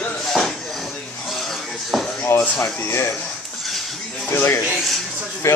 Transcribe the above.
Oh, this might be it. Feel like it.